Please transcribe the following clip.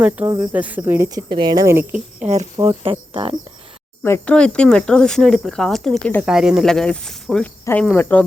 Metro bus പിടിച്ചിട്ട് വേണം എനിക്ക് എയർപോർട്ട് എത്താൻ. മെട്രോ എത്തി മെട്രോ ബസ്സിന് വേണ്ടി കാത്തു നിൽക്കേണ്ട കാര്യമൊന്നുമില്ല guys. Full time metro.